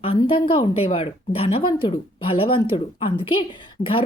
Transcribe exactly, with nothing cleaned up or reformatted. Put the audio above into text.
అందంగా ఉండేవాడు, ధనవంతుడు, బలవంతుడు. అందుకే గర్వ.